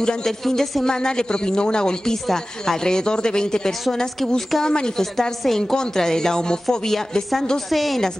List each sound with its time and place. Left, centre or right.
0.0 s a woman's voice: centre
7.5 s a woman's voice: centre